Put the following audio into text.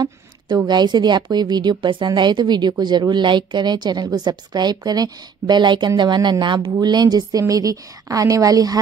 तो गाइस यदि आपको ये वीडियो पसंद आए तो वीडियो को ज़रूर लाइक करें, चैनल को सब्सक्राइब करें, बेल आइकन दबाना ना भूलें, जिससे मेरी आने वाली हर